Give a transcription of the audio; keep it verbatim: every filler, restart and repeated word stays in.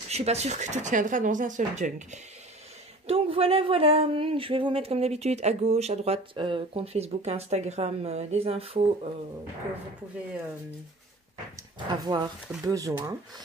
Je suis pas sûre que tout tiendra dans un seul junk. Donc voilà, voilà, je vais vous mettre comme d'habitude à gauche, à droite, euh, compte Facebook, Instagram, euh, les infos euh, que vous pouvez euh, avoir besoin.